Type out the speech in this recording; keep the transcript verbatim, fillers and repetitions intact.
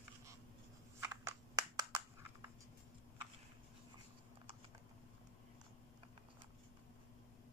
(no speech)